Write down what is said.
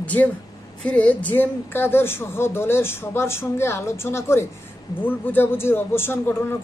ফিরে জিএম কাদের সহ দলের সবার সঙ্গে আলোচনা করে ভুল বোঝাবুঝির অবসান ঘটানোর।